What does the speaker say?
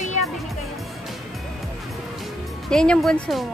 Yan yung bunso mo.